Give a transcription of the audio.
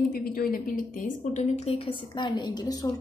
Yeni bir video ile birlikteyiz. Burada nükleik asitlerle ilgili soru